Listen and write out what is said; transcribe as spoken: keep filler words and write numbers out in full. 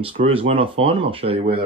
Screws when I find them. I'll show you where they